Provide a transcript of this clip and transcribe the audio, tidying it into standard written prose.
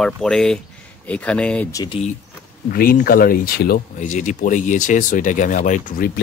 পরে এখানে যেটি গ্রিন কালারেই ছিল, এই যেটি পড়ে গিয়েছে, সো এটাকে আমি আবার একটু রিপ্লেস।